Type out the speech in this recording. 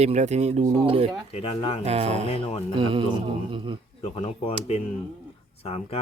ต็มแล้วทีนี้ดูรู้เลย แต่ด้านล่างเนี่ย2แน่นอนนะครับตัวของผม ส่วนของน้องปอนเป็น39